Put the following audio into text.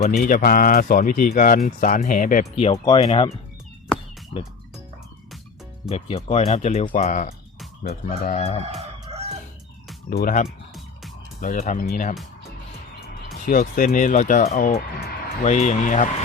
วันนี้จะพาสอนวิธีการสานแหแบบเกี่ยวก้อยนะครับ แบบเกี่ยวก้อยนะครับ จะเร็วกว่าแบบธรรมดาครับ ดูนะครับ เราจะทำอย่างนี้นะครับ เชือกเส้นนี้เราจะเอาไว้อย่างนี้นะครับ